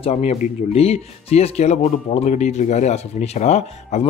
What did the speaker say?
சாமி அப்படின்னு சொல்லி சிஎஸ்கேல போட்டு பொழந்து கட்டிட்டு இருக்காரு ஆஸ் அ ஃபினிஷராக. அது.